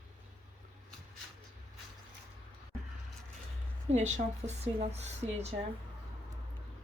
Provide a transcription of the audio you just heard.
Yine şam fıstığıyla süsleyeceğim.